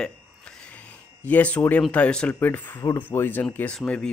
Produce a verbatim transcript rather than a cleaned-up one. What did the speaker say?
यह sodium thiosulphate food poison case में भी।